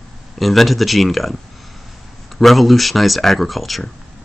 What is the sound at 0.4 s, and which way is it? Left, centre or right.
Speech, centre.